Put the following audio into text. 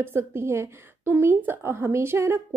रख सकती हैं। तो मीन्स हमेशा है ना।